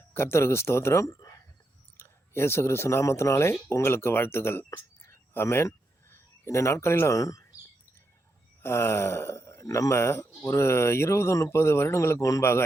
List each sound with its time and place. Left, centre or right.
0.1 s speech: left
2.0 s speech: left
7.2 s speech: left
8.6 s a sound: left
9.6 s speech: left